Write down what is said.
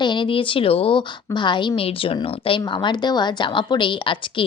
এনে দিয়েছিল ভাই মেয়ের জন্য, তাই মামার দেওয়া জামা পরেই আজকে।